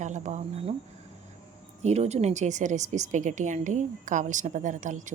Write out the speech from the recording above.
చాలా బాగున్నాను. ఈరోజు నేను చేసే రెసిపీ స్పెగటీ అండి. కావలసిన పదార్థాలు.